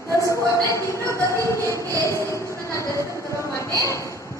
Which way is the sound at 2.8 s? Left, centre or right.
Left.